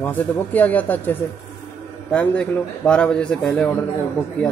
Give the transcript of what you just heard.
वहाँ से तो बुक किया गया था अच्छे से। टाइम देख लो, 12 बजे से पहले ऑर्डर बुक किया।